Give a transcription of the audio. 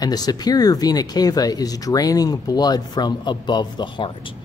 And the superior vena cava is draining blood from above the heart.